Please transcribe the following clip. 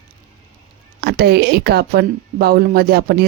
आता एका आपण बाउलमध्ये आपण हे.